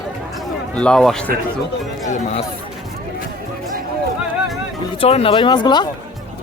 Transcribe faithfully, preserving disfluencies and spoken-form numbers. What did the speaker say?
লাউ আসছে কিছু, এই যে মাছ। এগুলো কি চলেন না ভাই মাছগুলা?